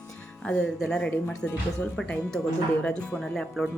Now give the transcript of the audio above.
ಅದೆಲ್ಲ ರೆಡಿ ಮಾಡ್ಸೋದಕ್ಕೆ ಸ್ವಲ್ಪ ಟೈಮ್ ತೊಗೋತು. ದೇವರಾಜು ಫೋನಲ್ಲೇ ಅಪ್ಲೋಡ್.